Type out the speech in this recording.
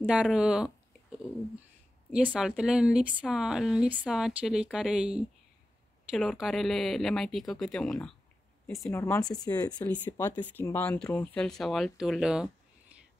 Dar ies altele în lipsa celor care le mai pică câte una. Este normal să li se poată schimba într-un fel sau altul.